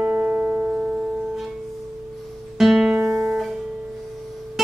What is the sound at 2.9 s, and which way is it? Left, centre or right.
Music, centre.